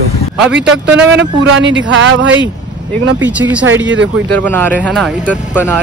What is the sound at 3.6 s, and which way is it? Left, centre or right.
Speech, right.